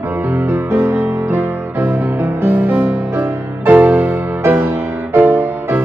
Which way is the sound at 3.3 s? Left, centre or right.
Right.